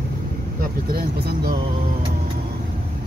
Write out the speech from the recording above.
Papi, tren pasando.